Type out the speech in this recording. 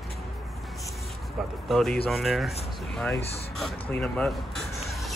About to throw these on there. It's nice. About to clean them up.